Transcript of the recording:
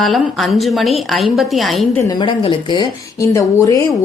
5:55 இந்த ஒரே